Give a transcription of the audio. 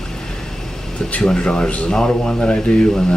The $200 is an auto one that I do, and then